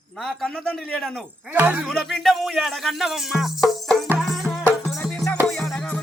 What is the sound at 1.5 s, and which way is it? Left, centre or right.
Speech, right.